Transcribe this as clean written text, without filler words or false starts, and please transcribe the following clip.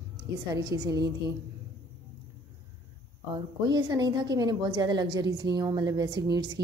ये सारी चीज़ें ली थी। और कोई ऐसा नहीं था कि मैंने बहुत ज़्यादा लग्जरीज़ ली हों, मतलब बेसिक नीड्स की।